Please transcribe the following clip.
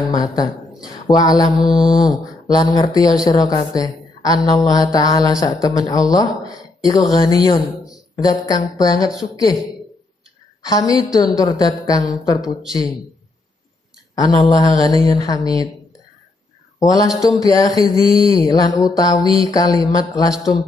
Mata. Wa alamu lan ngerti ya sira kabeh annallaha ta'ala sak temen Allah iku ghaniyun zat kang banget sugih, hamidun tur zat kang terpuji. Anallaha ghaniyun hamid. Walastum bi akhidhi lan utawi kalimat lastum.